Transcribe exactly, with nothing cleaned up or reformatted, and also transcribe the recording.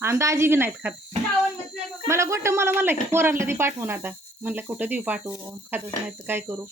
आणि दाजी बी नाहीत खात. मला गोट मला म्हणला की पोरांना ती पाठवून आता. म्हणलं कुठं देऊ पाठवून, खातच नाही तर काय करू.